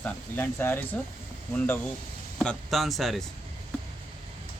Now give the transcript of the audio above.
ఇలాంటి శారీస్ ఉండవు. కత్తాన్ శారీస్.